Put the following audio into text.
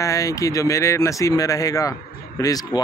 है कि जो मेरे नसीब में रहेगा रिज़्क वो।